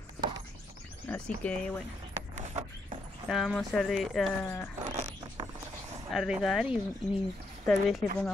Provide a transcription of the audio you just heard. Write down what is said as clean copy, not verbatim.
Así que bueno, la vamos a regar y tal vez le pongamos.